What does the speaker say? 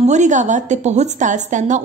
अंबोरी गावात ते पोहोचताच त्यांना.